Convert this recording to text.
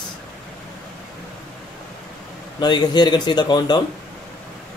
Now here you can see the countdown.